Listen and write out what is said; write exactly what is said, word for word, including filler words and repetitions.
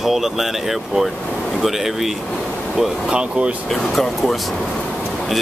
Whole Atlanta airport and go to every what concourse? Every concourse. And